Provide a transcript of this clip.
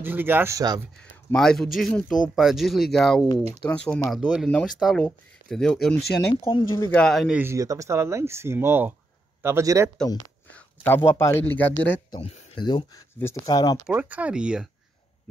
Desligar a chave. Mas o disjuntor para desligar o transformador, ele não instalou, entendeu? Eu não tinha nem como desligar a energia. Tava instalado lá em cima, ó. Tava diretão. Tava o aparelho ligado diretão, entendeu? O serviço do cara é uma porcaria.